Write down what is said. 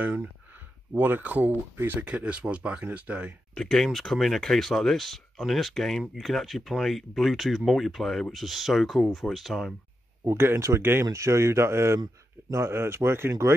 What a cool piece of kit this was back in its day. The games come in a case like this, and in this game you can actually play Bluetooth multiplayer, which is so cool for its time. We'll get into a game and show you that it's working great.